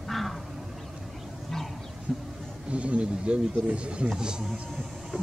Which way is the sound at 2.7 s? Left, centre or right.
Right.